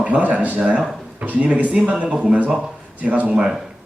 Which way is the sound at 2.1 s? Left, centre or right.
Centre.